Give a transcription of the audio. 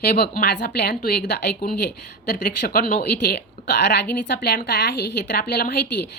हे बघ, माझा प्लॅन तू एकदा ऐकून घे. तर प्रेक्षकांनो, इथे रागिणीचा प्लॅन काय आहे हे तर आपल्याला माहिती आहे.